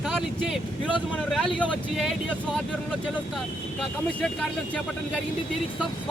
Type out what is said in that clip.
Call ఇచ్చి ఈరోజు మనం ర్యాలీగా వచ్చి ఏఐడిఎస్ఓ ఆధ్వర్యంలో కమిషనరేట్ కార్యాలయం చేపట్టడం జరిగింది. దీనికి.